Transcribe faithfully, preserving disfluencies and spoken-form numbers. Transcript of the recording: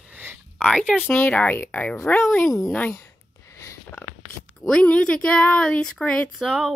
I just need a, a really nice... We need to get out of these crates, so.